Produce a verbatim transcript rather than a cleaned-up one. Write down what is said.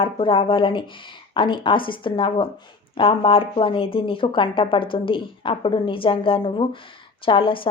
మార్పు రావాలని అని ఆశిస్తున్నావు. ఆ మార్పు అనేది నీకు కంటపడుతుంది. అప్పుడు నిజంగా నువ్వు చాలా.